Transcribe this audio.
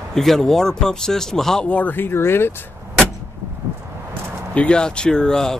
You've got a water pump system, a hot water heater in it. You got your